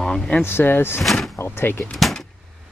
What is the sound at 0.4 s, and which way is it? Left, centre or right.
Speech, left.